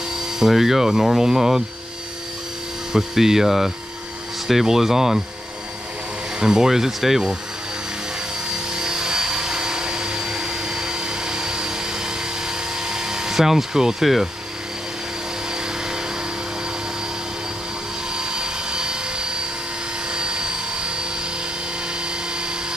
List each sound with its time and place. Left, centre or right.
0.1 s speech: centre
2.9 s speech: centre
6.4 s speech: right
8.5 s helicopter: right
12.4 s a sound: right
18.1 s helicopter: right